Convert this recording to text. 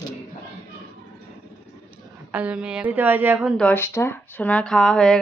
আর মেয়ে বাজে এখন 10টা, সোনার খাওয়া হয়ে।